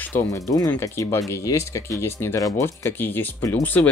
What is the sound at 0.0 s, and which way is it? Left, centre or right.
Music, left.